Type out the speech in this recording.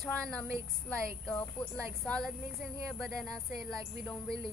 Trying to mix like put like salad mix in here, but then I say like we don't really.